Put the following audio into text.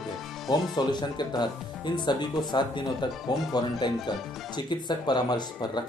Home solution के तहत इन सभी को 7 दिनों तक होम क्वारंटाइन कर चिकित्सक परामर्श पर रख।